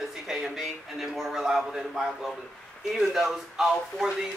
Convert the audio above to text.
CKMB, and they're more reliable than the myoglobin. Even though all four of these